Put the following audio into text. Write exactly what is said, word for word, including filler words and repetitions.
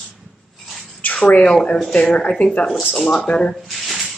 trail out there. I think that looks a lot better.